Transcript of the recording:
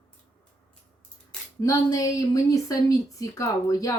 На неї. Мені самі цікаво, як.